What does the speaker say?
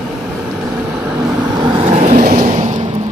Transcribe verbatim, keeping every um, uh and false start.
(no speech)